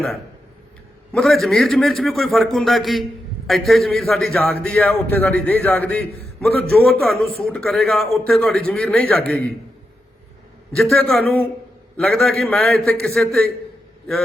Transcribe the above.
مطلب ضمیر ضمیر چ وی کوئی فرق ہوندا کہ ایتھے ضمیر ساڈی جاگدی ہے، اوتھے ساڈی نہیں جاگدی۔ مطلب جو تہانوں سوٹ کرے گا، اوتھے تہاڈی ضمیر نہیں جاگے گی۔ جتھے تہانوں لگدا کہ میں ایتھے کسے تے